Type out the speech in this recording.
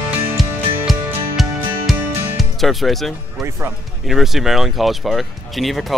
Terps Racing. Where are you from? University of Maryland, College Park. Geneva.